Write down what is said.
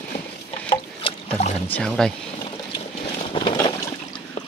Tình hình sao đây?